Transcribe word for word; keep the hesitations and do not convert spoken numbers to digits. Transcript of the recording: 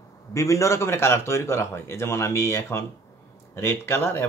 বিভিন্ন রকমের কালার তৈরি করা হয়। যেমন আমি এখন রেড কালার।